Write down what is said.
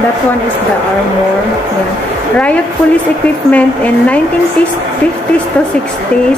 That one is the armor. Yeah. Riot police equipment in 1950s to 60s.